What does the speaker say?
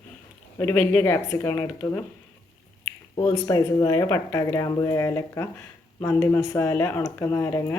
ഒരു വലിയ ക്യാപ്സിക്കാണ് എടുത്തത്. ഓൾ സ്പൈസസായ പട്ട, ഗ്രാമ്പു, ഏലക്ക, മന്തി മസാല, ഉണക്കനാരങ്ങ.